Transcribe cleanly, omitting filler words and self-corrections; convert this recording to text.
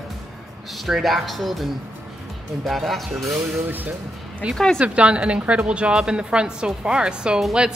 Straight axled and badass. They're really, really thin. You guys have done an incredible job in the front so far. So let's